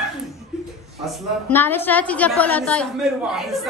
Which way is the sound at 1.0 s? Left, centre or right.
Centre.